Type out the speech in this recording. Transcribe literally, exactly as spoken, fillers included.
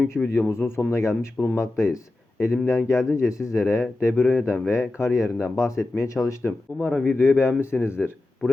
Bugünkü videomuzun sonuna gelmiş bulunmaktayız. Elimden geldiğince sizlere De Bruyne'den ve kariyerinden bahsetmeye çalıştım. Umarım videoyu beğenmişsinizdir.